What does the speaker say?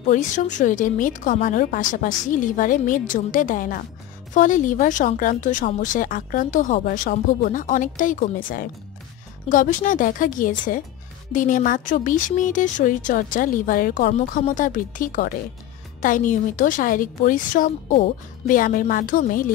পরিশ্রম শরীরে মেদ কমানোর পাশাপাশি লিভারে মেদ জমতে দেয় না, ফলে লিভার সংক্রান্ত সমস্যায় আক্রান্ত হবার সম্ভাবনা অনেকটাই কমে যায়। গবেষণায় দেখা গিয়েছে, দিনে মাত্র 20 মিনিটের শরীরচর্চা লিভারের কর্মক্ষমতা বৃদ্ধি করে। তাই নিয়মিত শারীরিক পরিশ্রম ও ব্যায়ামের মাধ্যমে।